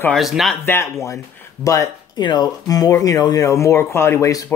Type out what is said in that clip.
Cards. Not that one, but you know, more quality wave support.